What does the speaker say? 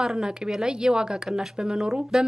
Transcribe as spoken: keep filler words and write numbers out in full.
ማርና ቅቤ ላይ የዋጋ ቅናሽ በመኖሩ።